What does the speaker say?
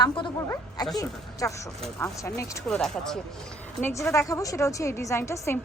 দাম কত পড়বে? একই 400। আচ্ছা, নেক্সট গুলো দেখাচ্ছি। নেক্সট যেটা দেখাবো সেটা হচ্ছে এই ডিজাইনটা সেম।